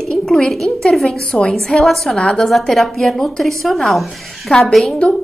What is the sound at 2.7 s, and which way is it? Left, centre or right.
A woman's voice, centre.